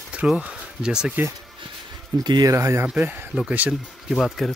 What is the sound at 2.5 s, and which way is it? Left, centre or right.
Speech, right.